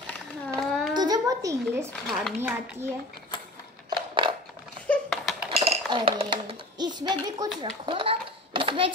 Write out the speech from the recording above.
हाँ। तुझे बहुत इंग्लिश फाड़नी आती है। अरे इसमें भी कुछ रखो ना, इसमें।